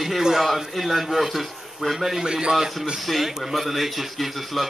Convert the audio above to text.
Here we are on inland waters. We're many, many miles from the sea, where Mother Nature gives us love.